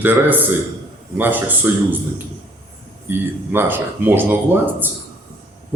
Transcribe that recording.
Інтереси наших союзників і наших можновладців.